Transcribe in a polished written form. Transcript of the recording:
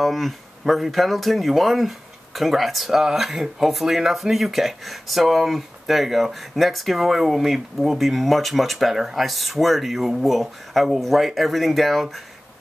Murphy Pendleton, you won. Congrats. Hopefully you're not from the UK. So, there you go. Next giveaway will be much, much better. I swear to you, it will. I will write everything down.